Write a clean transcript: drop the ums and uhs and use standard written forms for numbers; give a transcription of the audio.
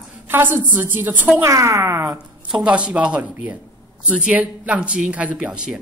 它是直接就冲啊，冲到细胞核里边，直接让基因开始表现。